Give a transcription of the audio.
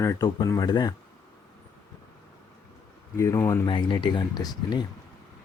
Nut open ಮಾಡಿದೆ. ಇದನ್ನು ಒಂದು ಮ್ಯಾಗ್ನೆಟಿಗೆ ಅಂಟಿಸ್ತೀನಿ.